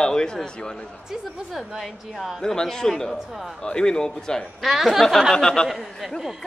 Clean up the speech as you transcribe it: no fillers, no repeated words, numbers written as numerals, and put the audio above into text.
我也是很喜欢那场。其实不是很多 NG 啊，那个蛮顺的，不错啊。因为诺不在。对对对。如果。